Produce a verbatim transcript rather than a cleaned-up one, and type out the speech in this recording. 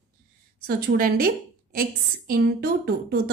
So చూడండి, X into two two.